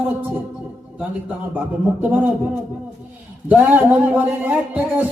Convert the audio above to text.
হচ্ছে, তাহলে তো আমার বাপের মুখ তো বার হবে। দয়া নবী বলেন 1 টাকা।